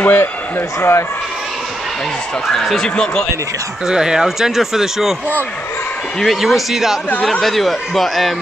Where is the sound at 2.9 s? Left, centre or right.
Centre.